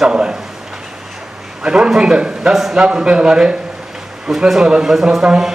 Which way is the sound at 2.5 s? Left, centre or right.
Centre.